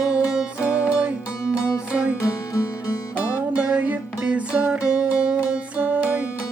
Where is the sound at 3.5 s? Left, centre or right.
Centre.